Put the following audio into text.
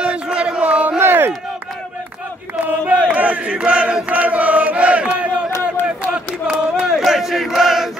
Wellens, Red and Army! Richie Wellens, Red Army! Richie Wellens.